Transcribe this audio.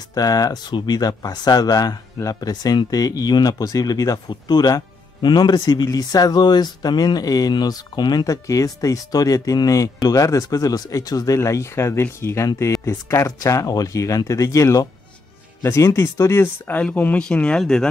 Está su vida pasada, la presente y una posible vida futura. Un hombre civilizado, eso también nos comenta que esta historia tiene lugar después de los hechos de la hija del gigante de escarcha o el gigante de hielo. La siguiente historia es algo muy genial de Dan.